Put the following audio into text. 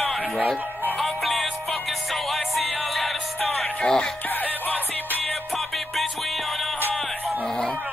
Right. I'm flea as fucking so icy, I let her stun. FITB and Poppy, bitch, we on the hunt. Uh-huh.